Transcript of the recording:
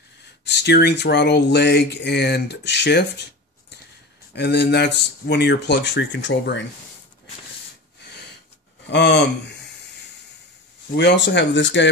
Steering, throttle, leg, and shift. And then that's one of your plugs for your control brain. We also have this guy.